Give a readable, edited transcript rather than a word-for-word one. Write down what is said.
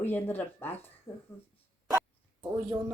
Uyanırım ben. Uyanırım.